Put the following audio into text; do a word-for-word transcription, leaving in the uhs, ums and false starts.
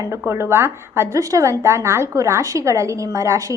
ಕಂಡುಕೊಳ್ಳುವ ಅದೃಷ್ಟವಂತ ನಾಲ್ಕು ರಾಶಿಗಳಲ್ಲಿ ನಿಮ್ಮ ರಾಶಿ.